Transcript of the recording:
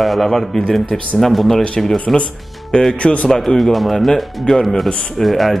Ayarlar var. Bildirim tepsisinden bunları erişebiliyorsunuz. Q-Slide uygulamalarını görmüyoruz. LG.